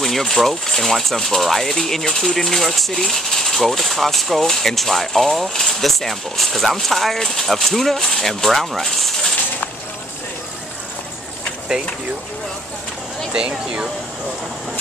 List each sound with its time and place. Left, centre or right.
0.0 s speech: centre
13.3 s speech: centre